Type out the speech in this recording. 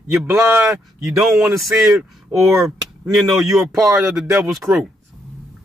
You're blind, you don't want to see it, or, you know, you're a part of the devil's crew.